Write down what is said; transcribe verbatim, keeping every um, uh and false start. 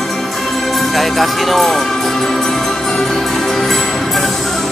Sky Casino.